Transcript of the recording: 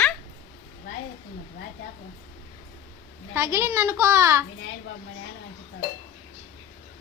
తగిలిందనుకో. మీ నాయన బాబు, మా నాయన పంపిస్తాడు.